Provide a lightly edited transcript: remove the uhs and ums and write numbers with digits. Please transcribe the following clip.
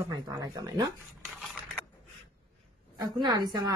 ဖိုင်သွားလိုက်တော့မယ်နော်။အခုနလေးဆရာမ။